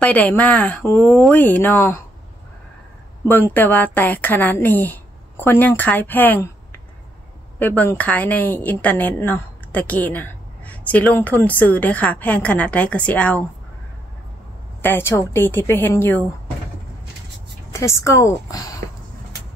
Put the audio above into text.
ไปได้มาอุ้ยเนาะ เบิ่งแต่ว่าแตกขนาดนี้ คนยังขายแพง ไปเบิ่งขายในอินเทอร์เน็ตเนาะตะกี้นะ สิลงทุนซื้อได้ค่ะ แพงขนาดใดก็สิเอา แต่โชคดีที่ไปเห็นอยู่ Tesco.